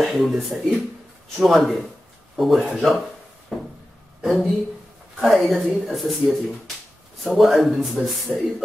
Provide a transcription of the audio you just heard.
ولا سائل، شنو غندير؟ أول حاجة عندي قاعدتين اساسيتين سواء بالنسبة للسائل.